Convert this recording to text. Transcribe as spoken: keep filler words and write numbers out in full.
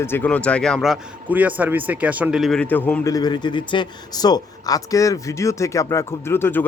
যে কোনো জায়গায় আমরা কুরিয়ার সার্ভিসে, ক্যাশ অন ডেলিভারিতে, হোম ডেলিভারিতে দিচ্ছি। সো আজকের ভিডিও থেকে আপনারা খুব দ্রুত যোগাযোগ।